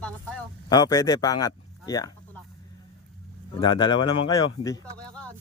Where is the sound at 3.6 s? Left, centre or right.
Centre.